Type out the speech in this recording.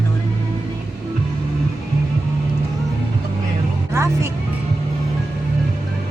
Nun. Traffic.